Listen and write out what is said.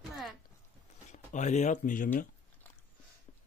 Aileye atmayacağım ya.